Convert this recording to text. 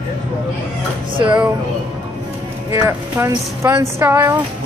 So, yeah, fun style.